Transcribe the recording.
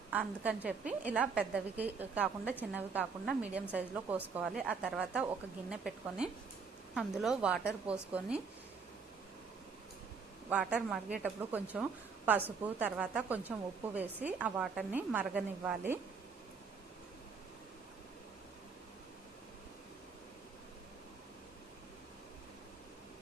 అందుకని చెప్పి ఇలా పెద్దవి కాకుండా చిన్నవి కాకుండా మీడియం సైజులో కోసుకోవాలి. ఆ తర్వాత ఒక గిన్నె పెట్టుకొని అందులో వాటర్ పోసుకొని, వాటర్ మరిగేటప్పుడు కొంచెం పసుపు, తర్వాత కొంచెం ఉప్పు వేసి ఆ వాటర్ని మరగనివ్వాలి.